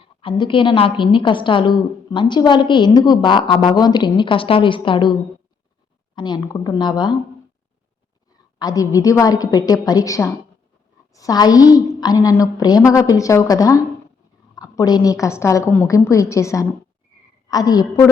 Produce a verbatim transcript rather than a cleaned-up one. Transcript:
అందుకేనా నాకు ఇన్ని కష్టాలు? మంచి వాళ్ళకి ఎందుకు బా ఆ భగవంతుడు ఇన్ని కష్టాలు ఇస్తాడు అని అనుకుంటున్నావా? అది విధి వారికి పెట్టే పరీక్ష. సాయి అని నన్ను ప్రేమగా పిలిచావు కదా, అప్పుడే నీ కష్టాలకు ముగింపు ఇచ్చేశాను. అది ఎప్పుడు.